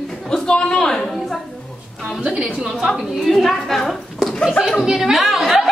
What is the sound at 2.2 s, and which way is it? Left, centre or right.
Speech, right.